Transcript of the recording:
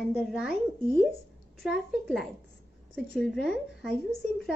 And the rhyme is traffic lights. So children, have you seen